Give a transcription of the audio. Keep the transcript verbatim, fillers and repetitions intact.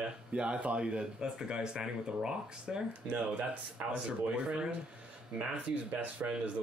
Yeah, I thought you did. That's the guy standing with the rocks there? No, that's Alice's That's her boyfriend. boyfriend? Matthew's best friend is the